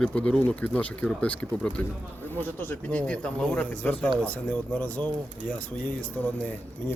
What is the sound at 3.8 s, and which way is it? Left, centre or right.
Speech, left.